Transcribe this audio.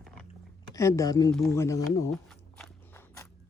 Eh, daming bunga ng ano.